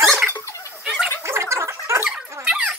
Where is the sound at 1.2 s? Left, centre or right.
Right.